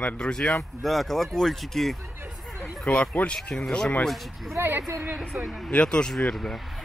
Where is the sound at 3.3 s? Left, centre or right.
Centre.